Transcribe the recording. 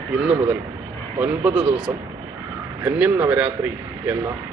ഇന്നു മുതൽ 9 ദിവസം ധന്യം നവരാത്രി എന്ന